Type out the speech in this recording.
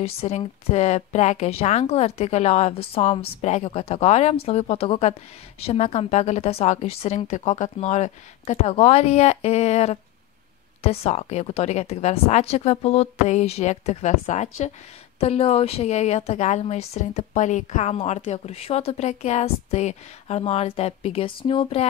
Išsirinkti prekės ženklą ir tai galioja visoms prekių kategorijoms. Labai patogu, kad šiame kampe gali tiesiog išsirinkti, kokią tu nori kategoriją ir tiesiog, jeigu tau reikia tik Versace kvepalų, tai žiūrėk tik Versace. Toliau šioje vietoje galima išsirinkti palei ką norite, jog rūšiuotų prekes, tai ar norite pigesnių prekių.